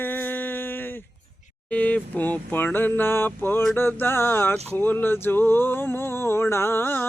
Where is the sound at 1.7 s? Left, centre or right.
Left.